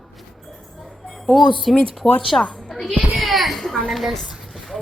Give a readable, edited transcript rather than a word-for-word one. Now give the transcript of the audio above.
Oo, simit, poğaça. Hadi gelin. Annem deriz.